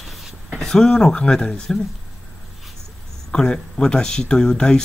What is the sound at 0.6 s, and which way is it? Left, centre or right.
Speech, centre.